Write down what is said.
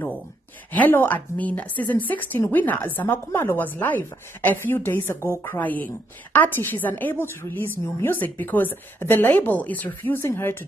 Hello admin, season 16 winner Zama Khumalo was live a few days ago crying. Ati she's unable to release new music because the label is refusing her to.